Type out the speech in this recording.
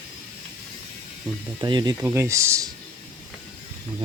Punta tayo dito, guys.